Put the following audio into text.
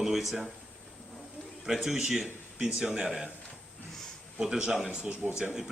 Пропонується, працюючі пенсіонери по державним службовцям і